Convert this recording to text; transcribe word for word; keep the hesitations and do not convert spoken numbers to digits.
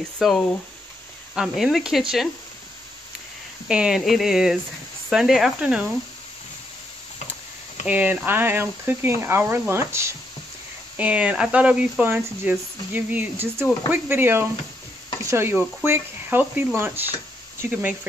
So I'm in the kitchen and it is Sunday afternoon and I am cooking our lunch, and I thought it'd be fun to just give you, just do a quick video to show you a quick healthy lunch that you can make for